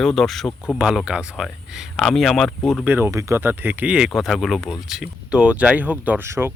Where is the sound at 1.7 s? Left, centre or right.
Centre.